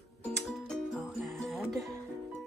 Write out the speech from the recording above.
I'll add.